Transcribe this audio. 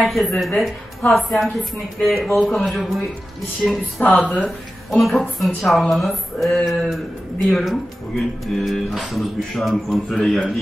Herkese de tavsiyem kesinlikle Volkan Hoca bu işin üstadı. Onun kapısını çalmanız diyorum. Bugün hastamız Büşra Hanım kontrole geldi.